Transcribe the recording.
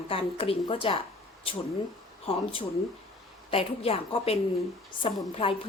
กันกลิ่นก็จะฉุนหอมฉุน แต่ทุกอย่างก็เป็นสมุนไพร